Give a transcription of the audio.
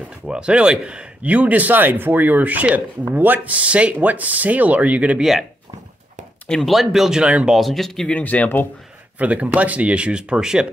Took a while. So anyway, you decide for your ship what sail are you going to be at. In Blood, Bilge, and Iron Balls, and just to give you an example for the complexity issues per ship.